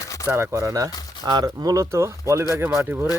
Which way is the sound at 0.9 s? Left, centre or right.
Left.